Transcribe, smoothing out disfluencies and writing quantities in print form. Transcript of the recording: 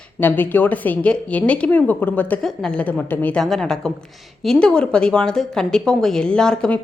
நம்பிக்கையோடு செய்யுங்க. என்றைக்குமே உங்கள் குடும்பத்துக்கு நல்லது மட்டுமே தாங்க நடக்கும். இந்த ஒரு பதிவானது கண்டிப்பாக உங்கள் எல்லாருக்குமே.